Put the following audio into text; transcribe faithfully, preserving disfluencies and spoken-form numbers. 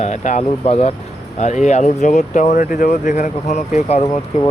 এটা আলুর বাজার। আর এই আলুর জগৎটা এমন একটি জগৎ যেখানে কখনো কেউ কারোর মত কেউ।